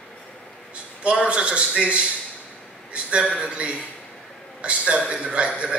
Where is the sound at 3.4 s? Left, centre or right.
Right.